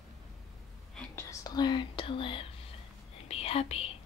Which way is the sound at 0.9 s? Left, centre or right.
Centre.